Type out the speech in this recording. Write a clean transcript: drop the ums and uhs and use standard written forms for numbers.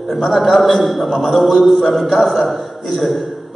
Hermana Carmen, la mamá de Will, fue a mi casa, dice,